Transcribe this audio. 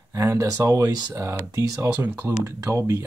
And as always, these also include Dolby